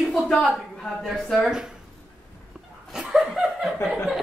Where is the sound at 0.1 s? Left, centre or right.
Centre.